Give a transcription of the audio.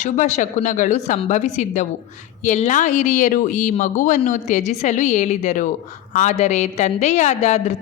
ಅಶುಭ ಶಕುನಗಳು ಸಂಭವಿಸಿದ್ದವು. ಎಲ್ಲ ಹಿರಿಯರು ಈ ಮಗುವನ್ನು ತ್ಯಜಿಸಲು ಹೇಳಿದರು. ಆದರೆ ತಂದೆಯಾದ.